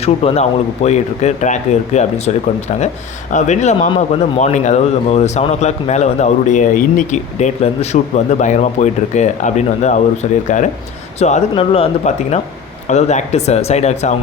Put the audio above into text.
Shoot வந்து அவங்களுக்கு போயிட்டுருக்கு, ட்ராக் இருக்குது அப்படின்னு சொல்லி கொண்டுட்டாங்க. வெண்ணிலா மாமாவுக்கு வந்து மார்னிங், அதாவது ஒரு 7 o'clock மேலே வந்து அவருடைய இன்னைக்கு டேட்லேருந்து ஷூட் வந்து பயங்கரமாக போயிட்டுருக்கு அப்படின்னு வந்து அவர் சொல்லியிருக்காரு. ஸோ அதுக்கு நடுவில் வந்து பார்த்திங்கன்னா, அதாவது actors side actors அவங்க.